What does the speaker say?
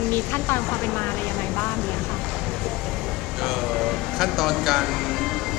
มีขั้นตอนความเป็นมาอะไรยังไงบ้างเนี้ยค่ะ ขั้นตอนการ